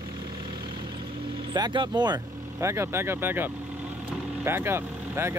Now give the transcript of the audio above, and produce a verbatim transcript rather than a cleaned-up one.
Back up more. Back up, back up, back up. Back up, back up.